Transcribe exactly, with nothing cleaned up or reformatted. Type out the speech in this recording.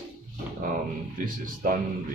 Um, this is done.